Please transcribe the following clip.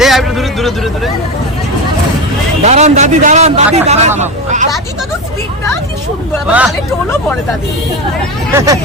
এই একটু দূরে দূরে দূরে দূরে। দাঁড়ান দাদি, দাঁড়ান দাদি, দাঁড়ান। দাদি কত স্পিড না, কি সুন্দর, আবার গালে টোলও পড়ে দাদি।